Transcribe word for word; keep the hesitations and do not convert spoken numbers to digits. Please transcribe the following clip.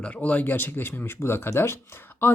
Olay gerçekleşmemiş, bu da kader.